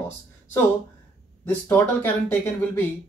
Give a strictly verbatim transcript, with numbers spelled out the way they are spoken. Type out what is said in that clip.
So this total current taken will be